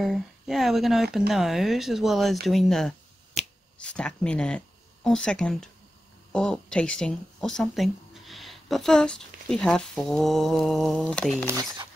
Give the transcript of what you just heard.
Yeah, we're going to open those as well as doing the snack minute or second or tasting or something. But first, we have four of these.